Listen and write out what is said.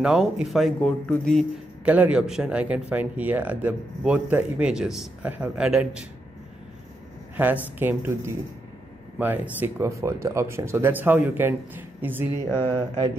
Now if I go to the gallery option, I can find here at the both the images I have added has came to the my secure folder option. So that's how you can easily add.